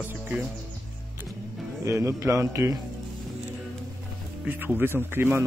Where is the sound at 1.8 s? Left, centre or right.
Right.